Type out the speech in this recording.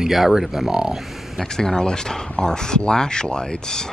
And got rid of them all. Next thing on our list are flashlights.